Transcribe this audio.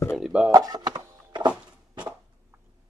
Empty box.